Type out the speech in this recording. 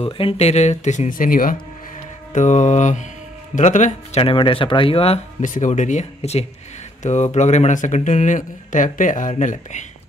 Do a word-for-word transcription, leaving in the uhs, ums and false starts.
एंटेरे तिसिन सेन हुआ। तो दला तबे चाणे माडे सपड़ा हुआ बेसी का उडरिया हेचे। तो ब्लॉग रे मड़ंग से कंटिन्यू तय पे और नेले पे।